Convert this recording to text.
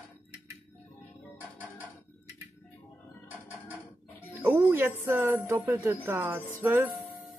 Oh, jetzt doppelte da. 12.